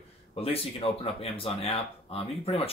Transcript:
But at least you can open up Amazon app. You can pretty much